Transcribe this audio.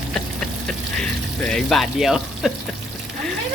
เหลืออีกบาทเดียว มันไม่